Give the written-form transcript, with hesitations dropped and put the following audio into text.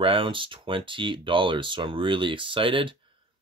Around $20. So I'm really excited.